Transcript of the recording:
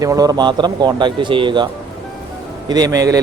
താല്പര്യമുള്ളവർ മാത്രം കോൺടാക്റ്റ് ചെയ്യുക. ഇതേ മേഖലയിൽ.